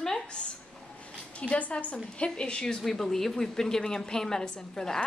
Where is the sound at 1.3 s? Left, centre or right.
Left.